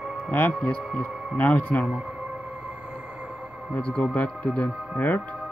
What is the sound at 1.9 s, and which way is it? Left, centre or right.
Music, centre.